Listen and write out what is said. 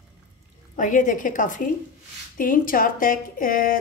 और ये देखें काफ़ी 3-4 तय।